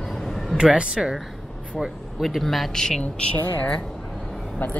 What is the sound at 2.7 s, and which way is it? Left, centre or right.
Speech, centre.